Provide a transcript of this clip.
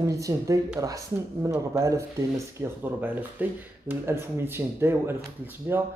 200 D راه حسن من 4000 D. الناس كياخذوا 4000 D، 1200 D و 1300.